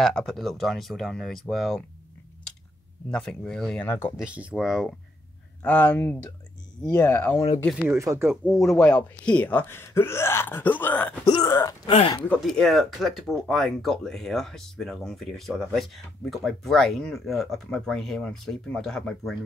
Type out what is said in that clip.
I put the little dinosaur down there as well. Nothing really, and I got this as well. And yeah, I want to give you, if I go all the way up here, we've got the collectible iron gauntlet here. This has been a long video, sorry about this. We got my brain. I put my brain here when I'm sleeping. I don't have my brain.